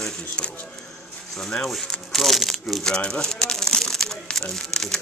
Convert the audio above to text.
Surgeon's holes. So now we probe the screwdriver and we